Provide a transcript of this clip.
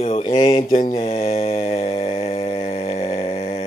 Internet.